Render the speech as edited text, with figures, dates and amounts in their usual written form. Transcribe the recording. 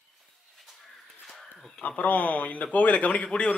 அப்புறம் இந்த கோவிலை கவனிக்கக்கூடிய ஒரு